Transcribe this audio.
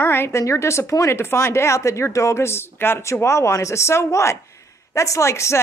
All right, then you're disappointed to find out that your dog has got a chihuahua on his. So what? That's like